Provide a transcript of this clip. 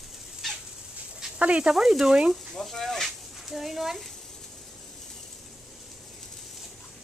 Talita, what are you doing? Doing one.